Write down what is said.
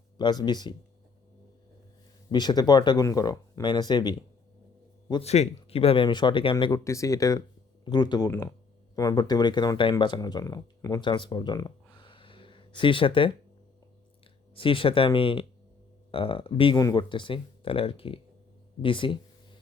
Plus BC. বির সাথে পরটা গুণ করো, minus A B. বুঝছি কীভাবে আমি শর্টে কেমনে করতেছি? এটা গুরুত্বপূর্ণ তোমার ভর্তি পরীক্ষা, তোমার টাইম বাঁচানোর জন্য এবং চান্স পাওয়ার জন্য। সির সাথে আমি বি গুণ করতেছি, তাহলে আর কি বিসি।